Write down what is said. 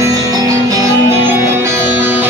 (no speech)